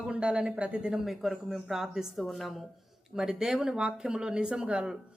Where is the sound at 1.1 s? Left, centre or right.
Centre.